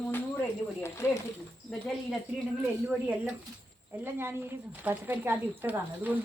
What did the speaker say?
300 എല്ലുപൊടി എത്ര എടുത്തിട്ടു. എന്താ വെച്ചാൽ ഇതിൽ എത്ര ഉണ്ടെങ്കിൽ എല്ലുപൊടി എല്ലാം ഞാൻ ഈ പച്ചക്കറിക്ക് ആദ്യം ഇട്ടതാണ്. അതുകൊണ്ട്.